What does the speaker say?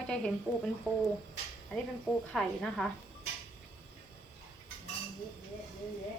จะเห็นปูเป็นปู อันนี้เป็นปูไข่นะคะ เยอะแยะเยอะแยะ